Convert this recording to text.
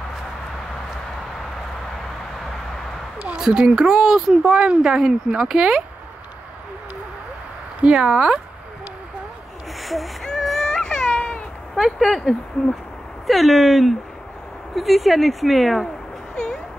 Zu den großen Bäumen da hinten, okay? Ja. Was denn? Selin, du siehst ja nichts mehr.